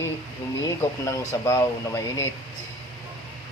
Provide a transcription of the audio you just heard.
Humigop ng sabaw na mainit.